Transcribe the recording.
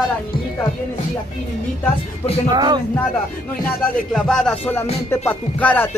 Niñita, vienes y aquí me imitas porque no tienes nada, no hay nada de clavada, solamente pa' tu cara te